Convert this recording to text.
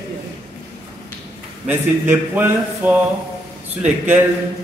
Mais c'est les points forts sur lesquels